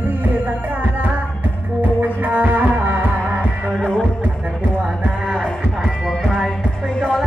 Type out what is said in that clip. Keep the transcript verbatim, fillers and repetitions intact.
ที่สักการะบูชา ก็รู้จักกันทั่วหน้าหากว่าใครไม่จระ